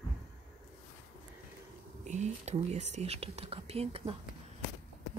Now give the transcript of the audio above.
I tu jest jeszcze taka piękna.